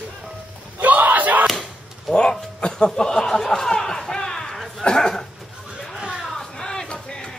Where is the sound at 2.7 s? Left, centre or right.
Centre.